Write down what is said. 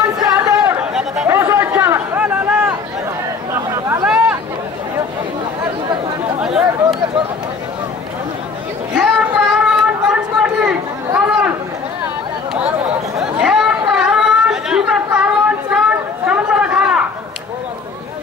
251। ये पहलवान पंचकोटी पवन, ये पहलवान दीपक पहलवान चांद समुद्र अखाड़ा।